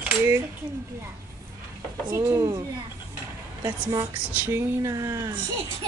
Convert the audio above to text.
Chicken bluff. Chicken bluff. That's Mark's tuna.